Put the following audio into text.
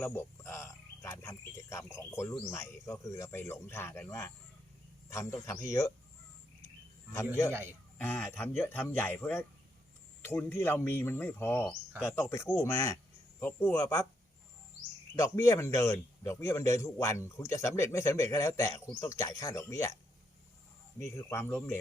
ระบบ การทำกิจกรรมของคนรุ่นใหม่ ก็คือเราไปหลงทางกันว่า ทำต้องทำให้เยอะ ทำเยอะ ใหญ่ ทำเยอะทำใหญ่เพราะว่า ทุนที่เรามีมันไม่พอ ครับ แต่ต้องไปกู้มาพอกู้มาปั๊บ ดอกเบี้ยมันเดิน ดอกเบี้ยมันเดินทุกวัน คุณจะสำเร็จไม่สำเร็จก็แล้ว แต่คุณต้องจ่ายค่าดอกเบี้ย นี่คือความล้มเหลว